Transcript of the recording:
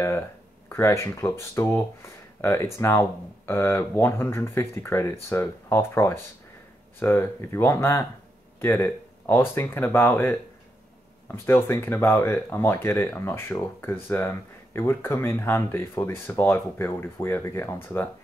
Creation Club store. It's now 150 credits, so half price. So if you want that, get it. I was thinking about it. I'm still thinking about it. I might get it, I'm not sure, because it would come in handy for the survival build if we ever get onto that.